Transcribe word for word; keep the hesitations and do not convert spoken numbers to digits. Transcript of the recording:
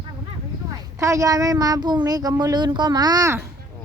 ถ้ายายไม่มาพรุ่งนี้ก็มือลืนก็มา